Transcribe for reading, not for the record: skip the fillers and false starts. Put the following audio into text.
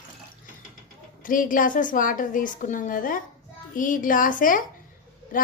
3 glasses water తీసుకున్నాం కదా, ఈ గ్లాసే.